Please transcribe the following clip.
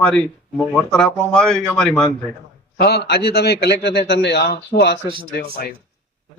અમારી વળતર આપવામાં આવે એવી અમારી માંગ છે. હા, આજે તમે કલેક્ટરને તમને આ શું આશ્વાસન દેવામાં આવ્યું?